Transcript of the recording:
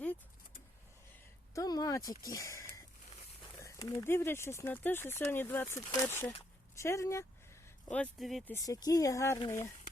Томатики. Не дивлячись на те, що сьогодні 21 червня, ось дивіться, які є гарні.